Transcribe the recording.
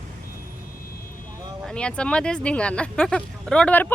आणि याचा मध्येच धिंगाणा रोडवर.